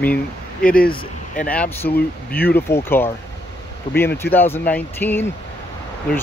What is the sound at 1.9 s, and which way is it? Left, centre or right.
Speech, left.